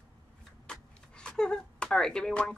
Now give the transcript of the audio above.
All right, give me one.